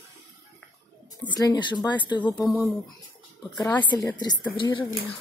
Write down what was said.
Если я не ошибаюсь, то его, по-моему, покрасили, отреставрировали.